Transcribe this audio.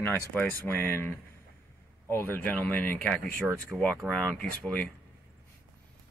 Nice place when older gentlemen in khaki shorts could walk around peacefully.